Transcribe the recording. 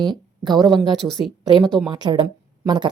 గౌరవంగా చూసి ప్రేమతో మాట్లాడడం మన.